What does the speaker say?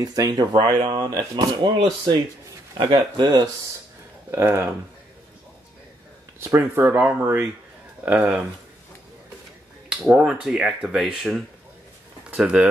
Anything to write on at the moment? Well, let's see. I got this Springfield Armory warranty activation to this.